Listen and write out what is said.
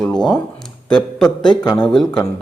சொல்லுவோம். தெப்பத்தை கனவில் கண்டான்.